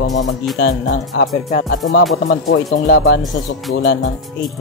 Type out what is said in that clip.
Pamamagitan ng uppercut at umabot naman po itong laban sa sukdulan ng 8.